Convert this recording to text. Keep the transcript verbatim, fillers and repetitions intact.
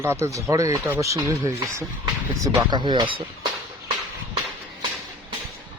রাতে ঝড়ে এটা অবশ্যই ইয়ে হয়ে গেছে, দেখছি বাঁকা হয়ে আছে।